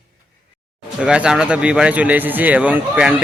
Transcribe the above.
তো গাইস, আমরা তো বিয়ে বাড়ি চলে এসেছি এবং প্যান্ডেল।